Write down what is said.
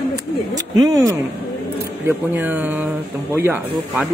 Dia punya tempoyak tu padu.